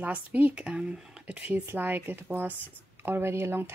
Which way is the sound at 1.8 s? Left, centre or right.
Right.